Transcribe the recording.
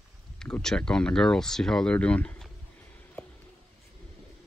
Go check on the girls, see how they're doing.